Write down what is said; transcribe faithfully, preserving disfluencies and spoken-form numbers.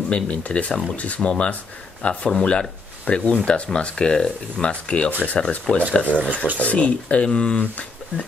Me, me interesa muchísimo más a formular preguntas más que, más que ofrecer respuestas. Más que ofrecer respuestas. Sí, eh,